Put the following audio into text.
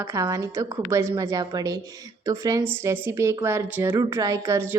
ખાવાની તો ખૂબ જ મજા પડે. તો ફ્રેન્ડ્સ, રેસીપી એકવાર જરૂર ટ્રાય કરજો.